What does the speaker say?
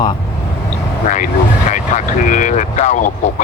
ใช่ลูกใช่ถ้าคือ 96